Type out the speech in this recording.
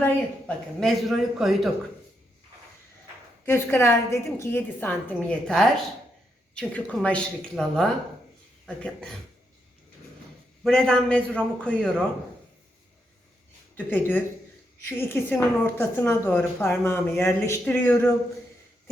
Bakın mezroyu koyduk. Göz kararı dedim ki 7 santim yeter. Çünkü kumaş riklalı. Bakın. Buradan mezromu koyuyorum. Düpedüz. Şu ikisinin ortasına doğru parmağımı yerleştiriyorum.